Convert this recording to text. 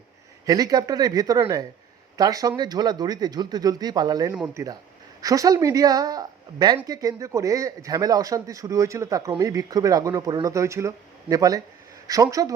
হেলিকপ্টারের ভেতরে নেয়, তার সঙ্গে ঝোলা দড়িতে ঝুলতে ঝুলতেই পালালেন মন্ত্রীরা। সোশ্যাল মিডিয়া ব্যানকে কেন্দ্র করে ঝামেলা অশান্তি শুরু হয়েছিল, তা ক্রমেই বিক্ষোভের আগুনে পরিণত হয়েছিল নেপালে। সংসদ।